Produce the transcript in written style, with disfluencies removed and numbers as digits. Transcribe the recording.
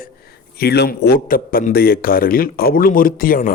இளம் ஓட்டப்பந்தயக்காரர்களில் அவளும் ஒருத்தியானாள்.